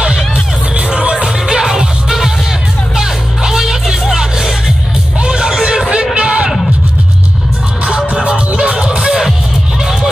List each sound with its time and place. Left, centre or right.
0.7 s music: right
1.1 s music: centre
7.8 s music: right